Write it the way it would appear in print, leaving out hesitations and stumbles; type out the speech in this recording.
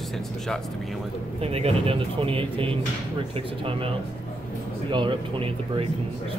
Just hitting some shots to begin with. I think they got it down to 20-18. Rick takes a timeout. Y'all are up 20 at the break and